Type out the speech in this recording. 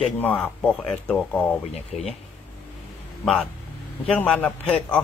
ចេញមកអាប៉ុស្តិ៍អេតកវិញឃើញទេបាទអញ្ចឹងបានតែផេកអស់។